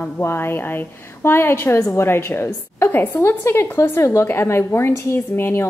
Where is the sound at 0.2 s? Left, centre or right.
Left.